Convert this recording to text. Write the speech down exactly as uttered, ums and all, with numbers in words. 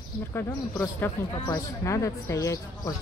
В Меркадону просто так не попасть, надо отстоять очередь.